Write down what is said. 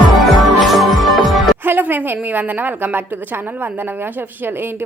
Hello friends, నేను మీ Vandana. Welcome back to the channel Vandana Vyansh official. ఏంటి?